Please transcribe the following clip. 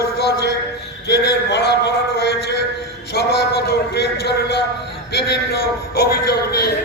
আছে, ট্রেনের ভাড়া বাড়ানো হয়েছে, সময় মতো ট্রেন চলে না, বিভিন্ন অভিযোগ নিয়ে।